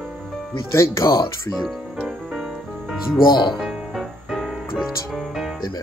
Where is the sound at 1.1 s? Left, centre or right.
Left.